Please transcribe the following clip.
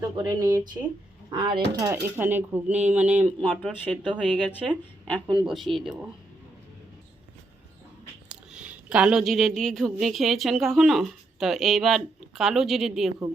করে নিয়েছি। আর এটা এখানে ঘুগনি মানে মটর সেদ্ধ হয়ে গেছে, এখন বসিয়ে দেব। কালো জিরে দিয়ে ঘুগনি খেয়েছেন কখনো? তো এইবার কালো জিরে দিয়ে ঘুগনি।